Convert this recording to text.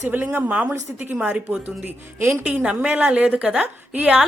శివలింగం మామూలు స్థితికి మారిపోతుంది. ఏంటి నమ్మేలా లేదు కదా? ఈ